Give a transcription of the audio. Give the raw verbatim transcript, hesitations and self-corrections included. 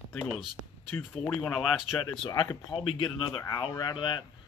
I think it was two forty when I last checked it, so I could probably get another hour out of that.